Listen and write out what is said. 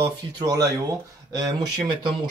Filtru oleju musimy tą